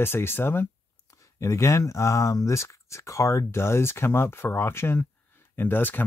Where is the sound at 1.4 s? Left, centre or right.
Left.